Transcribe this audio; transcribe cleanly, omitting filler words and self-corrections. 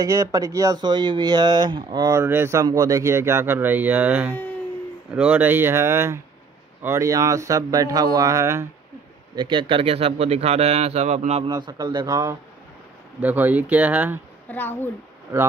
देखिए परकिया सोई हुई है और रेशम को देखिए क्या कर रही है, रो रही है। और यहाँ सब बैठा हुआ है, एक एक करके सबको दिखा रहे हैं। सब अपना अपना शकल दिखाओ। देखो ये क्या है, राहुल।